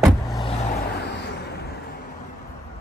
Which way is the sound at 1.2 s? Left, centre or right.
Left.